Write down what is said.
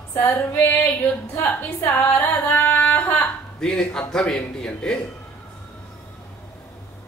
Survey యుద్ధ విశారదాః. దీని అర్థం ఏంటి అంటే,